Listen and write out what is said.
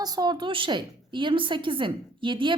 Sorduğu şey 28'in 7'ye